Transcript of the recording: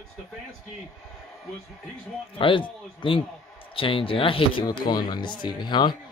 I think changing. I hate recording on this TV, huh?